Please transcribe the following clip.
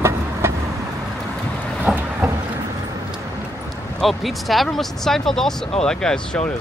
Oh, Pete's Tavern was in Seinfeld also? Oh, that guy's showing his